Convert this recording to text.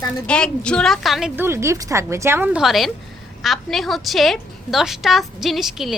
এক জোড়া কানের দুল গিফট থাকবে। যেমন ধরেন আপনি হচ্ছে 10টা জিনিস কিনলেন।